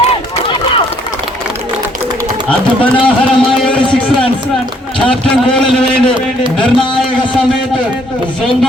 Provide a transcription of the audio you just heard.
അതിമനോഹരമായ ഒരു 6 runs captain ഗോളിന് വേണ്ടി നിർണായക സമയത്ത് സ്വന്തം.